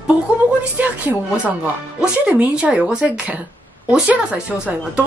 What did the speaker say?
ボコボコにしてやっけん、おばさんが。教えてみんしゃよがせっけん。教えなさい、詳細は。ど